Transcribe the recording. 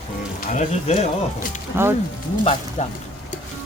안 하셔도 돼요. 아, 너무 맛있다.